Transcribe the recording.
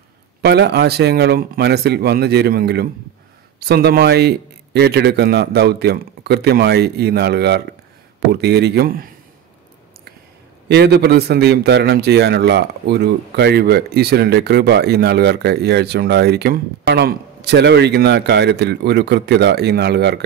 പല ആശയങ്ങളും മനസ്സിൽ വന്നു ചേരുമെങ്കിലും സ്വന്തമായി ഏറ്റെടുക്കുന്ന ദൗത്യം കൃത്യമായി ഈ നാളുകാർ പൂർത്തീകരിക്കും. ഏത് പ്രതിസന്ധിയും തരണം ചെയ്യാനുള്ള ഒരു കഴിവ്, ഈശ്വരന്റെ കൃപ ഈ നാളുകാർക്ക് ഈ ആഴ്ച ഉണ്ടായിരിക്കും. പണം ചെലവഴിക്കുന്ന കാര്യത്തിൽ ഒരു കൃത്യത ഈ നാളുകാർക്ക്.